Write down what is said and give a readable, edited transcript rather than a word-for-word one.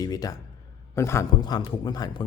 วิตอะ มันผ่านพ้นความทุกข์มันผ่านพ้น